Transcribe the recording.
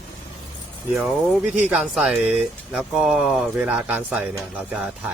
เดี๋ยววิธีการใส่แล้วก็เวลาการใส่เนี่ยเราจะถ่าย